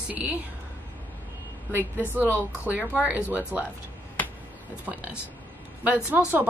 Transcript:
See? Like this little clear part is what's left. It's pointless. But it smells so